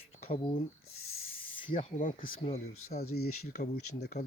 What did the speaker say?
Kabuğun siyah olan kısmını alıyoruz. Sadece yeşil kabuğu içinde kalıyor.